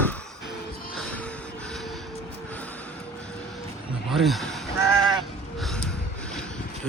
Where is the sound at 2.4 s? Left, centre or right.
Centre.